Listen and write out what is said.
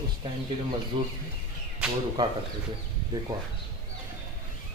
उस टाइम के जो मज़दूर थे वो रुका करते थे। देखो आप।